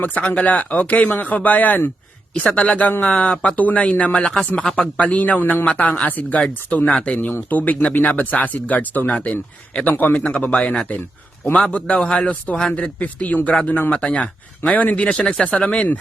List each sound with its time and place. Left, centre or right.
0.0 s speech: left
4.8 s speech: left